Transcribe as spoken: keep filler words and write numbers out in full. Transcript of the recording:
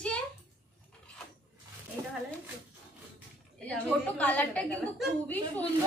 এটা ভালো হয়েছে। ছোট কালারটা কিন্তু খুবই সুন্দর।